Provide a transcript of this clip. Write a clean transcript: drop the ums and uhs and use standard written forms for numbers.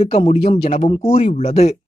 இருக்க முடியும் எனவும் கூறியுள்ளது.